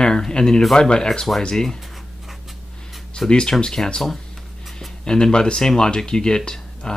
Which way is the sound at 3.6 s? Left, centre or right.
Centre.